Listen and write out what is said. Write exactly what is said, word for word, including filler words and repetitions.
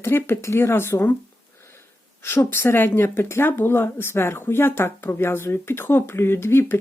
Три петлі разом, щоб середня петля була зверху. Я так пров'язую, підхоплюю дві петлі.